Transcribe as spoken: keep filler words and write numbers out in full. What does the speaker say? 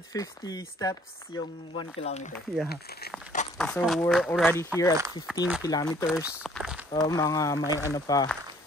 fifty steps yung one kilometer. Yeah. So we're already here at fifteen kilometers. Uh, mga may ano pa.